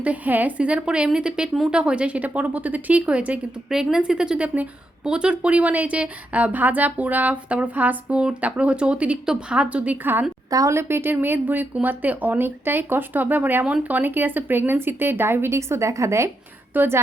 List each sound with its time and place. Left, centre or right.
0.0 s a woman's voice: right
10.7 s speech: right
16.7 s speech: right